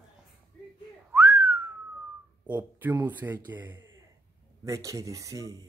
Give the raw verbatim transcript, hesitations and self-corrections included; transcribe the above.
Optimus Ege ve kedisi.